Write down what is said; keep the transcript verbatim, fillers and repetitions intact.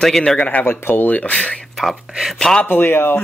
Thinking they're gonna have like Polio, Pop, Popplio.